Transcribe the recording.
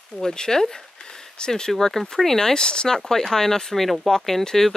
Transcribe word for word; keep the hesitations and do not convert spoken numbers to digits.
Woodshed. Seems to be working pretty nice. It's not quite high enough for me to walk into, but